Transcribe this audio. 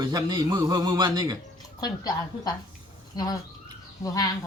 ไปช่ำนี่มือเพิ่มมือมันนี่ไง คนจ่ายคือกันเนาะ อยู่ห่าง.